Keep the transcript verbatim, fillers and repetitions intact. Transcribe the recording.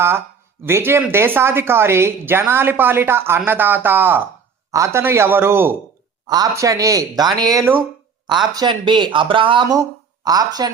విజయం దేశాధికారి, జనాలి పాలిట అన్నదాత. అతను ఎవరు? ఆప్షన్ ఏ దానియేలు, option B Abraham, option.